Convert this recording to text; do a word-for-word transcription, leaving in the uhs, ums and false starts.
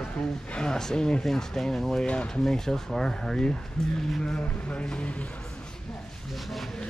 I not see anything standing way out to me so far. Are you? No, I ain't either.